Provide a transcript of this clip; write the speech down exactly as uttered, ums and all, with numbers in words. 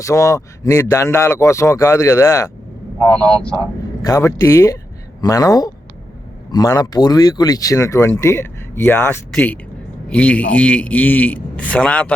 కోసమో నీ దండాల కోసమో కాదు కదా. అవునవును సార్. కాబట్టి మనం మన పూర్వీకులు ఇచ్చినటువంటి ఈ ఆస్తి, ఈ ఈ ఈ సనాతన.